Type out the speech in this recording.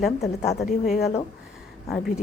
তাহলে তাড়াতাড়ি হয়ে গেল। আর ভিডিও।